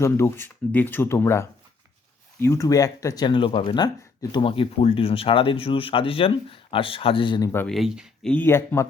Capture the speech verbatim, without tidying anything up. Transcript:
দেখছো তোমরা, ইউটিউবে একটা চ্যানেলও পাবে না যে তোমাকে ফুল টিউশন, সারাদিন শুধু সাজেশান আর সাজেশানই পাবে। এই এই একমাত্র।